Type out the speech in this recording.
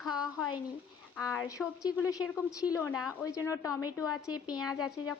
খাওয়া হয়নি। আর সবজিগুলো সেরকম ছিল না, ওই জন্য টমেটো আছে, পেঁয়াজ আছে।